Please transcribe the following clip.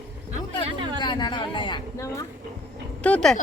தூத்த.